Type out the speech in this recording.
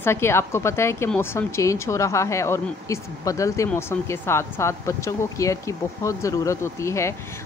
जैसा कि आपको पता है कि मौसम चेंज हो रहा है और इस बदलते मौसम के साथ साथ बच्चों को केयर की बहुत ज़रूरत होती है।